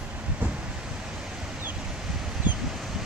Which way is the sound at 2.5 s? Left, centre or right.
Right.